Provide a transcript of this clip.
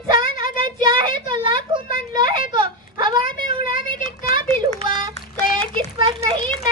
इंसान अगर चाहे तो लाखों मन लोहे को हवा में उड़ाने के काबिल हुआ, तो यह किस्मत नहीं।